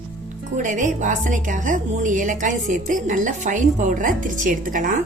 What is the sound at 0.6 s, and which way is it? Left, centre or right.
A woman's voice, right.